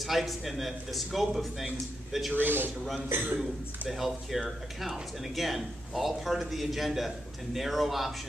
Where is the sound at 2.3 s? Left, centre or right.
Right.